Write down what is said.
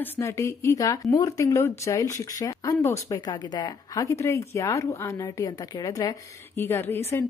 ನಟಿ ಈಗ 3 ತಿಂಗಳು ಜೈಲ್ ಶಿಕ್ಷೆ ಅನುಭವಿಸಬೇಕಾಗಿದೆ. ಹಾಗಿದ್ರೆ ಯಾರು ಆ ನಟಿ ಅಂತ ಕೇಳಿದ್ರೆ, ಈಗ ರೀಸೆಂಟ್.